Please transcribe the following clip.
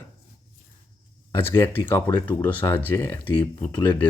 আজকে একটি কাপড়ের টুকরোর সাহায্যে একটি পুতুলের ড্রেস।